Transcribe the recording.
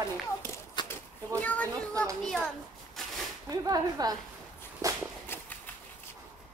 Niin te voisitte nostella niitä. Hyvä, hyvä.